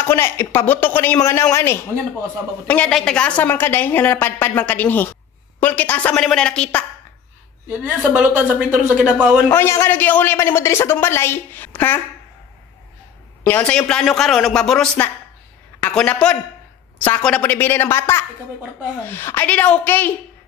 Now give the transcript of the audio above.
Ako na ipabuto ko na yung mga naong ani. Unya na pakasaba ko. Unya day taga-asa man ka day, nga napadpad man ka dinhi. Pulkit asa man nimo na nakita. Yan sa balutan sa Petro sa Kidapawan. O nya nga nagiuli man nimo diri sa tumbalay. Ha? Nya unsa yung plano karon ug maburos na. Ako na pod. Sa ako na pod ibili ng bata. Ikaw may kwartahan. Ay di na okay.